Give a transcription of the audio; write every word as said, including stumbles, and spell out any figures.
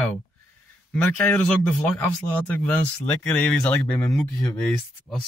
Maar ik ga hier dus ook de vlog afsluiten. Ik ben eens lekker even gezellig bij mijn moeke geweest. Was